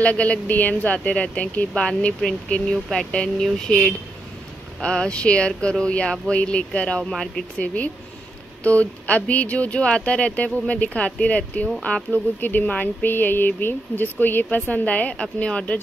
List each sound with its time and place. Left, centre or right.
0.0 s speech: left
2.7 s speech: centre
7.1 s speech: centre
7.5 s speech: left